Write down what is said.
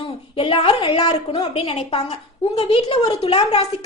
எல்லாரும் நல்லா இருக்கணும் அப்படின்னு நினைப்பாங்க. உங்க வீட்டுல ஒரு துலாம் ராசி.